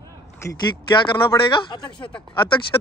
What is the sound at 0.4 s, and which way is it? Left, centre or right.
Speech, centre.